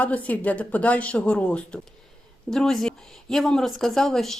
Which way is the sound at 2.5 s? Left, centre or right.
Centre.